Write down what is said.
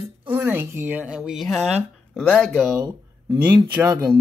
Una here, and we have Lego Ninjago.